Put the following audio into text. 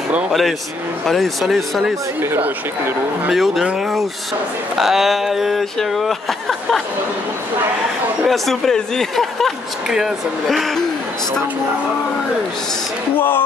Olha isso, olha isso, olha isso, olha isso. Ferrero Rocher, Kinder Ovo. Meu Deus. Aí, chegou. Minha surpresinha. De criança, mulher. Star Wars. Uou.